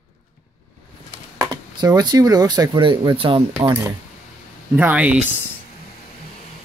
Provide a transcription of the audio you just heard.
So let's see what it looks like, what's on here. Nice.